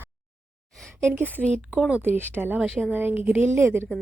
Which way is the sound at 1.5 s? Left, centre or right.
Centre.